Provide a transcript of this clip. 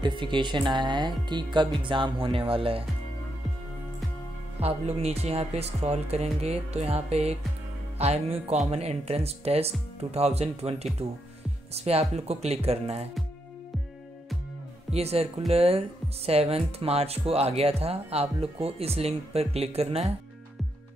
Notification आया है कि कब एग्ज़ाम होने वाला है। आप लोग नीचे यहाँ पे स्क्रॉल करेंगे तो यहाँ पे एक IMU common entrance test 2022, इस पर आप लोग को क्लिक करना है। ये सर्कुलर 7 मार्च को आ गया था। आप लोग को इस लिंक पर क्लिक करना है।